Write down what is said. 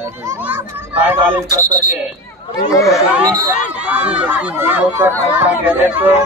सायकालीन सत्र के संस्था के अध्यक्ष।